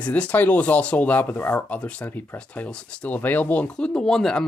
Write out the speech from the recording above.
So this title is all sold out, but there are other Centipede Press titles still available, including the one that I'm